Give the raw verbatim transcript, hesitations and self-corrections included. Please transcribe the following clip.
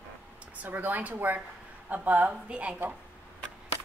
So we're going to work above the ankle.